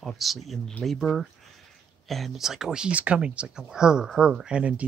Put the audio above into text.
Obviously in labor. And it's like, oh, he's coming. It's like, no, her, Anandi.